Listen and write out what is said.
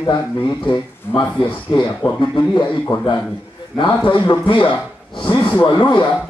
Niite Mathias Keya, kwa Biblia iko ndani. Na hata hivyo pia sisi Waluhya.